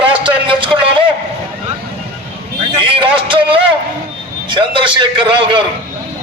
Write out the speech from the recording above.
రాష్ట్రాన్ని తెచ్చుకున్నాము. ఈ రాష్ట్రంలో చంద్రశేఖర్ రావు గారు.